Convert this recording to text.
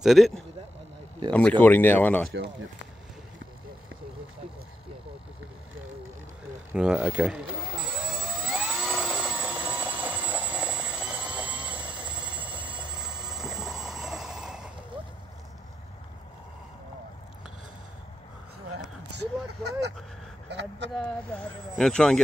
Is that it? Yeah, I'm recording now, aren't I? Go. Yep. Right, okay. I'm going to try and get